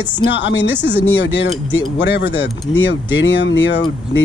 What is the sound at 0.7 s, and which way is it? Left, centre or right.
Speech, centre.